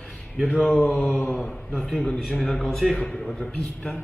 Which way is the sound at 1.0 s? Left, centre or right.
Left.